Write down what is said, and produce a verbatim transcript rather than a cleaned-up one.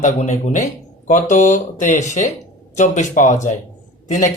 গুনে গুনে কততে এসে চব্বিশ পাওয়া যায়? তিন।